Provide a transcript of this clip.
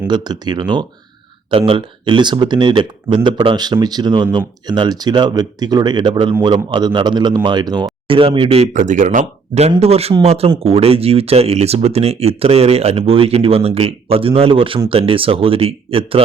രംഗത്തെത്തിയിരുന്നു. തങ്ങൾ എലിസബത്തിനെ ബന്ധപ്പെടാൻ ശ്രമിച്ചിരുന്നുവെന്നും എന്നാൽ ചില വ്യക്തികളുടെ ഇടപെടൽ മൂലം അത് നടന്നില്ലെന്നുമായിരുന്നു അഭിരാമിയുടെ പ്രതികരണം. 2 വർഷം മാത്രം കൂടെ ജീവിച്ച എലിസബത്തിന് ഇത്രയേറെ അനുഭവിക്കേണ്ടി വന്നെങ്കിൽ 14 വർഷം തന്റെ സഹോദരി എത്ര